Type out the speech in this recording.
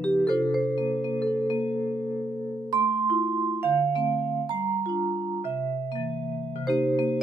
(no speech)